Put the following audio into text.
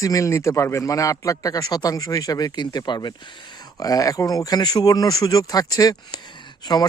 Decimal নিতে পারবেন, মানে 8 লাখ টাকা শতাংশ হিসাবে কিনতে পারবেন। এখন ওখানে সুবর্ণ সুযোগ থাকছে।